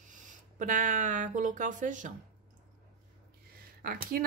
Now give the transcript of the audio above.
Pra colocar o feijão. Aqui